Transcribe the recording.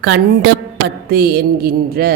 கண்டப்பத்து என்கின்ற.